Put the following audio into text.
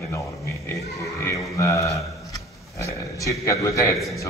Enormi e circa 2/3, insomma,